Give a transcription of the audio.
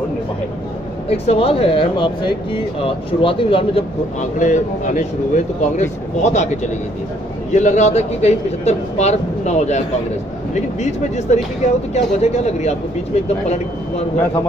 निभाए। एक सवाल है अहम आपसे कि शुरुआती रुझान में जब आंकड़े आने शुरू हुए तो कांग्रेस बहुत आगे चली गई थी, ये लग रहा था कि कहीं 75 पार ना हो जाए कांग्रेस, लेकिन बीच में जिस तरीके क्या हो तो क्या वजह क्या लग रही है आपको बीच में एकदम पलट? मैं।